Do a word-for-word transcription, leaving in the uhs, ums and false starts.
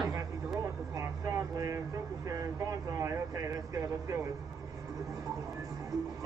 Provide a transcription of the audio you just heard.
Matthew Roll at the top, Sean Lim, Joker Sharon, Bonsai. Okay, let's go, let's go.